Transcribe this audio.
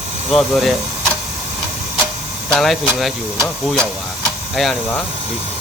တော့ပြောတဲ့သံလိုက်ဆိုရင်လိုက်ကျူနော်9ရောက်သွားအဲ့ရနေမှာဒီ။